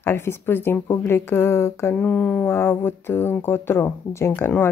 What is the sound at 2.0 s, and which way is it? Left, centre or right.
Speech, centre.